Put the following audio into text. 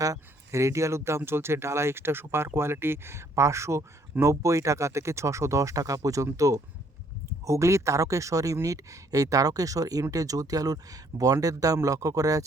Ready আলুর দাম চলছে ডালা extra super quality 590 টাকা থেকে 610 টাকা পর্যন্ত। হুগলি তারকেশ্বর ইউনিট, এই তারকেশ্বর ইউনিটে জ্যোতি আলুর বন্ডের দাম লক্ষ্য করা যাচ্ছে।